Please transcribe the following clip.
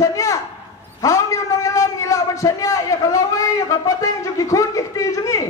Shaniah. Ha une u nongïalam ngi lah ban shaniah ïa ka lawei, ïa ka pateng jong ki khun ki kti jong ngi.